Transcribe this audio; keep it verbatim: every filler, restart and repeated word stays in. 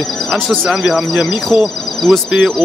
Anschlüsse an. Wir haben hier Micro, U S B.